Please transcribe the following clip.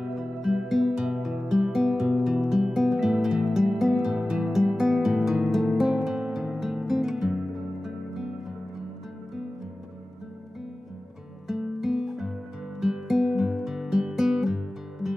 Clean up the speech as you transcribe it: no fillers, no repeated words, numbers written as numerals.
(no speech)